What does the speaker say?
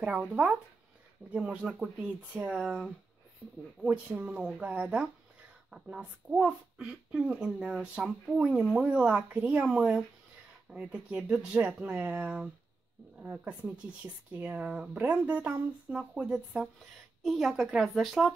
Kruidvat, где можно купить очень многое, да, от носков, шампунь, мыло, кремы, такие бюджетные косметические бренды там находятся. И я как раз зашла.